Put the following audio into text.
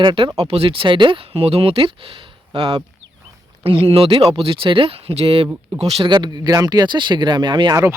ঘাটের অপোজিট সাইডে, মধুমতির নদীর অপোজিট সাইডে যে ঘোষেরঘাট গ্রামটি আছে সে গ্রামে। আমি আরও।